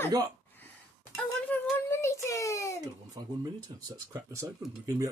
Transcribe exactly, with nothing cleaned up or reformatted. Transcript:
We got a one five one mini tin. Got a one five one mini tin. So let's crack this open. We're going to be